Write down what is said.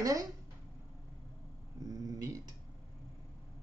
Neat.